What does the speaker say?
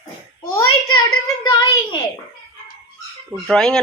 ওইটা, ওটা তো ড্রয়িং এর। ড্রয়িং।